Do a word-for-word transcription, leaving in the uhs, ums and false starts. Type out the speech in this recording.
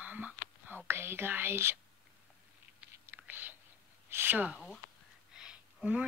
Um, okay, guys. So, one more.